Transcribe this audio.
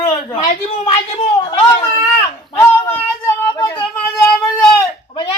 মাই দিমু, মাই দিমু। ও মা, ও মা, জামা।